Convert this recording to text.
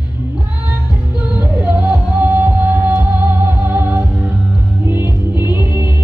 Makatulog, hindi.